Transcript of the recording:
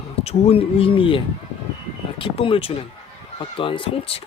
좋은 의미의 기쁨을 주는 어떠한 성취.